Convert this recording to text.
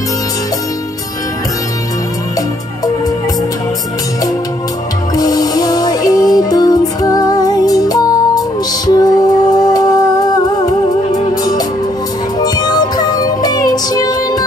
Kuv yog ib tug ntxhais Hmoob Suav, nyob thoob teb chaws